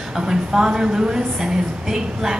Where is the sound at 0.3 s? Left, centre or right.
Centre.